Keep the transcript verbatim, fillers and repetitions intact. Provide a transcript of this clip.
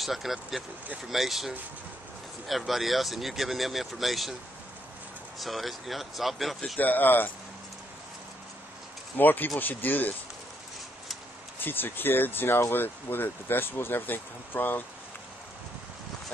Sucking up different information from everybody else, and you're giving them information. So it's, you know, it's all beneficial. Uh, more people should do this. Teach their kids, you know, where, where the, the vegetables and everything come from.